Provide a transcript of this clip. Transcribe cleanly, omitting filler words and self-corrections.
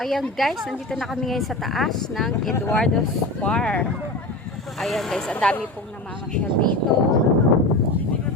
Ayan guys, nandito na kami ngayon sa taas ng Eduardo's Farm. Ayan guys, ang dami pong namamasyal dito.